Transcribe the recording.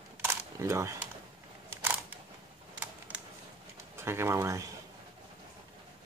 Rồi hai cái màu này.